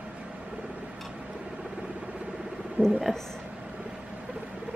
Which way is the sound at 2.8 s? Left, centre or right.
Right.